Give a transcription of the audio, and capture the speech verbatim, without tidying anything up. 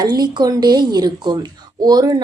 அள்ளிக்கொண்டே இருக்கும். ஒரு.